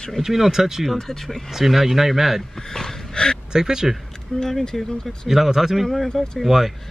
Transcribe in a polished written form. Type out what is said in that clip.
What you mean don't touch you? Don't touch me. So you're mad. Take a picture. I'm not talking to you. Don't talk to me. You're not going to talk to me? I'm not going to talk to you. Why?